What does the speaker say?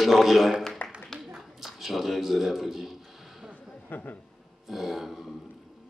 Je leur dirai que vous avez applaudi.